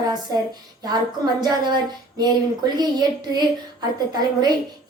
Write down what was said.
காமராசர் யாருக்கும் அஞ்சாதவர். நேருவின் கொள்கையை ஏற்று அடுத்த தலைமுறை.